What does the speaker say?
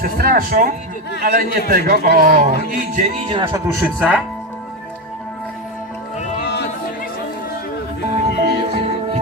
Przestraszą, ale nie tego. O, idzie, idzie nasza duszyca.